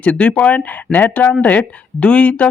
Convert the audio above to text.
2 point, net run rate 2.